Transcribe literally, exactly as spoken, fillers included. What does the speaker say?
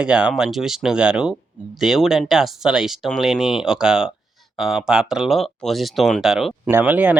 మంచు విష్ణు గారు దేవుడంటే అస్సలు ఇష్టం లేని ఒక పాత్రలో పోషిస్తూ ఉంటారు. నెమలి అనే.